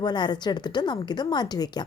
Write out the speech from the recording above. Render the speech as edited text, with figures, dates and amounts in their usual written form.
അതുപോലെ അരച്ചെടുത്തിട്ട് നമുക്കിത് മാറ്റി വയ്ക്കാം.